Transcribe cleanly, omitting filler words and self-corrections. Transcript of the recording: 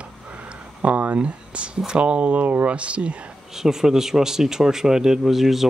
on. It's all a little rusty. So for this rusty torch, what I did was use a